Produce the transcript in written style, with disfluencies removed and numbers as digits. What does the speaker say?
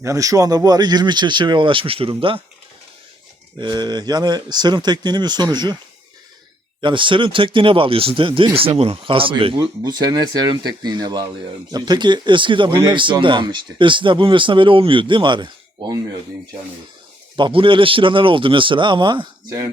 Yani şu anda bu arı 20 çerçeveye ulaşmış durumda. Yani serum tekniğinin bir sonucu. Yani serum tekniğine bağlıyorsun değil mi sen bunu Kasım Bey? Tabii bu sene serum tekniğine bağlıyorum. Ya peki eskiden bu Öyle hiç mevsimde olmamıştı. Eskiden bu mevsimde böyle olmuyor değil mi arı? Olmuyordu, imkanı yok. Bak bunu eleştirenler oldu mesela ama Serum.